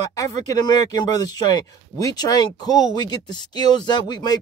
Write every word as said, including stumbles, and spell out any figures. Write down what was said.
My African American brothers train. We train cool. We get the skills up. We make